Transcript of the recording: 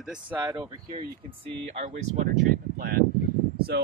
This side over here, you can see our wastewater treatment plant. So